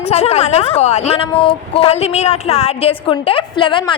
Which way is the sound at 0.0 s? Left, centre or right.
Left.